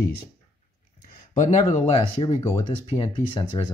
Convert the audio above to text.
But nevertheless, here we go with this PNP sensor as a